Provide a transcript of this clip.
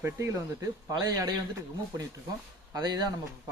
பெட்டிகளை வந்துட்டு பழைய அடையை வந்துட்டு ரிமூவ் பண்ணிட்டு இருக்கோம். அதை தான் நம்ம.